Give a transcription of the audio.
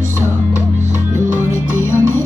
눈물에 뛰어내.